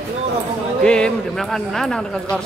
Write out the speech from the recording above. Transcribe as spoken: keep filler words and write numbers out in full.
Game dimenangkan Nanang dengan skor.